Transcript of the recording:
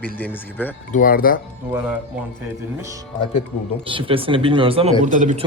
Bildiğimiz gibi. Duvarda Duvara monte edilmiş. iPad buldum. Şifresini bilmiyoruz ama burada da bütün